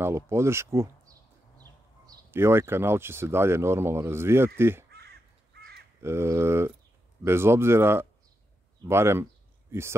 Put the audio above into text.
Podršku i ovaj kanal će se dalje normalno razvijati. Bez obzira, barem i.